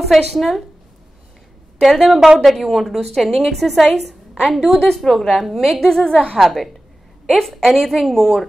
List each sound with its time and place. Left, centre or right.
0.0 s a woman's voice: centre
1.8 s a woman's voice: centre
2.1 s a woman's voice: centre
2.4 s a woman's voice: centre
4.8 s a woman's voice: centre
5.1 s a woman's voice: centre
5.9 s a woman's voice: centre
6.3 s a woman's voice: centre